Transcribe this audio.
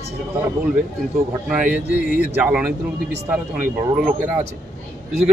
সেটা তারা বলবে। কিন্তু ঘটনা এই যে এই জাল অনেক দূর অবধি বিস্তার আছে, অনেক বড় বড় লোকেরা আছে, বিশেষ করে।